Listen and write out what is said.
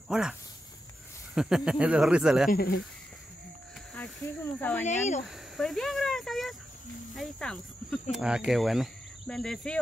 Hola. La risa le da. Aquí como se bañando. Pues bien, gracias a Dios. Ahí estamos. Ah, qué bueno. Bendecido.